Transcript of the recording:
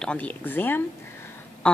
On the exam.